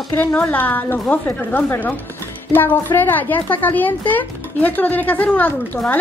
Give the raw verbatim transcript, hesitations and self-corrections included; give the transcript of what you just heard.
Crepes no, la, los gofres, perdón, perdón. La gofrera ya está caliente y esto lo tiene que hacer un adulto, ¿vale?